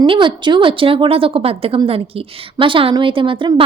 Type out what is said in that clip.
అన్నీ వచ్చు, వచ్చినా కూడా అదొక బద్ధకం దానికి. మా షాను అయితే మాత్రం.